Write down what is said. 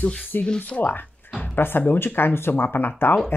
Seu signo solar. Para saber onde cai no seu mapa natal, é